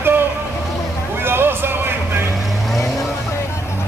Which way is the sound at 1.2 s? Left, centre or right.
Right.